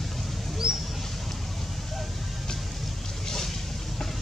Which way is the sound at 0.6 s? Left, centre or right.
Right.